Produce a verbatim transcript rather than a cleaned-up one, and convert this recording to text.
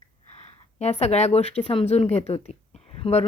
या सगळ्या गोष्टी समजून घेत होती. वरुण.